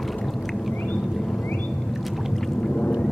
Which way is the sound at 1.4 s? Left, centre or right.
Left.